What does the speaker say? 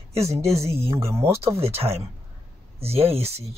Izinto eziyingwe most of the time.